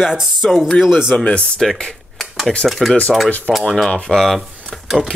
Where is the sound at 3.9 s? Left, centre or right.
Centre.